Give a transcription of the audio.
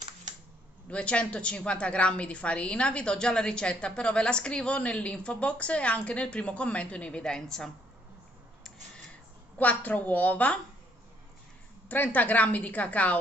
250 grammi di farina, vi do già la ricetta, però ve la scrivo nell'info box e anche nel primo commento in evidenza. 4 uova, 30 grammi di cacao.